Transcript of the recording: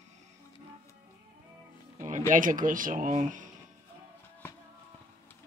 Non mi piace questo.